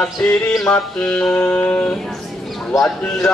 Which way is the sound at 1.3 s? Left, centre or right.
Left.